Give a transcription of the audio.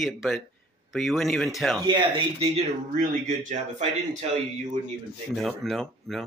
It, but you wouldn't even tell. Yeah, they did a really good job. If I didn't tell you, you wouldn't even think. No, no, no.